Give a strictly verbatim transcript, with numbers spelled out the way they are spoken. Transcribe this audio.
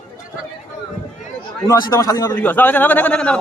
উনআশিতম স্বাধীনতা দিবস। দাও, এখানে, এখানে, এখানে, এখানে।